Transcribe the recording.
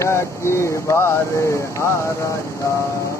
একেবারে হারাইলাম।